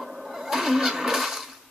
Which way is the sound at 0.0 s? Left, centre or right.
Centre.